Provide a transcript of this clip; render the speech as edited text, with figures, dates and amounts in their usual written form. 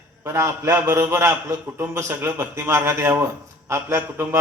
पण आपल्याबरोबर आपलं कुटुंब सगळं भक्ती मार्गात यावं. आपल्या कुटुंबा.